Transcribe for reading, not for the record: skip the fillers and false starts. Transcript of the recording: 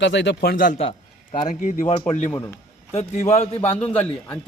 इथं फंड झालता, कारण की दिवाळ पडली म्हणून. तर दिवाळ ती बांधून झाली आणि.